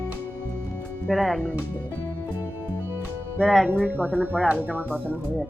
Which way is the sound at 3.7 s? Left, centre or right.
Right.